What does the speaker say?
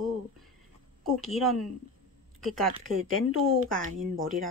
꼭 이런, 그러니까 그 낸도가 아닌 머리라.